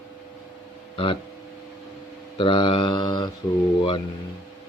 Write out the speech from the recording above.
อัตราส่วน